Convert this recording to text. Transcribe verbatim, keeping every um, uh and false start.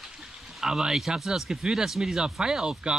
Aber ich habe so das Gefühl, dass ich mit dieser Pfeilaufgabe